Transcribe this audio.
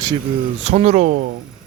혹시 그 손으로.